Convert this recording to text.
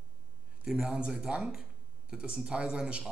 Dem Herrn sei Dank, das ist ein Teil seines